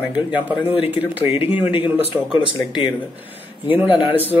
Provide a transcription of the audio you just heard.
ഞാൻ പറയുന്നത് ഒരിക്കലും ട്രേഡിങ്ങിന് വേണ്ടി ഇങ്ങനെയുള്ള സ്റ്റോക്കുകൾ സെലക്ട് ചെയ്യരുത്. ഇങ്ങനെയുള്ള അനാലിസിസ്.